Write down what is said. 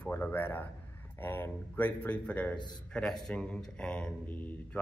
For Loretta, and gratefully for the pedestrians and the